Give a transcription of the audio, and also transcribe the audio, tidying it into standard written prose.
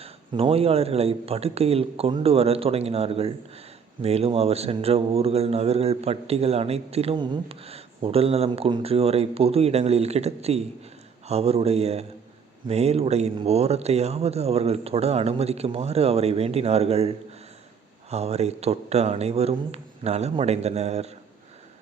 நோயாளர்களை படுக்கையில் கொண்டு வரத் தொடங்கினார்கள். மேலும் அவர் சென்ற ஊர்கள், நகர்கள், பட்டிகள் அனைத்திலும் உடல் நலம் குன்றியோரை பொது இடங்களில் கிடத்தி அவருடைய மேலுடையின் ஓரத்தையாவது அவர்கள் தொட அனுமதிக்குமாறு அவரை வேண்டினார்கள். அவரை தொட்ட அனைவரும் நலமடைந்தனர்.